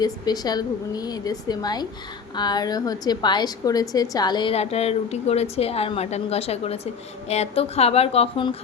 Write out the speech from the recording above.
Special ঘুগনি, এই যে সেমাই, আর হচ্ছে পায়েস করেছে, চালের আটার রুটি করেছে, আর মাটন কষা করেছে। এত খাবার কখন।